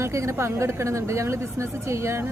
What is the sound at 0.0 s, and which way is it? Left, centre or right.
A woman's voice, right.